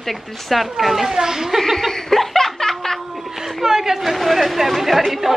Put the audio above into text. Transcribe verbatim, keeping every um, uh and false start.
Tagad ir sarkani. Man liekas, mēs varēsim video arī.